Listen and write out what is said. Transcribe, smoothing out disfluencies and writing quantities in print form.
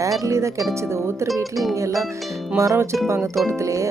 Rarely தான் கிடச்சிது. ஒவ்வொருத்தர் வீட்லேயும் இங்கே எல்லாம் மரம் வச்சுருப்பாங்க தோட்டத்திலேயே.